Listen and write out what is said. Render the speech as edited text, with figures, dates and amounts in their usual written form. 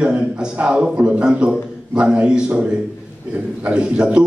En el pasado, por lo tanto van a ir sobre la legislatura.